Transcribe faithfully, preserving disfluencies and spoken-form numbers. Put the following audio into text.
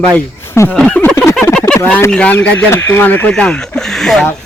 ভাই, আমি গান গাইতে তোমার কইতাম।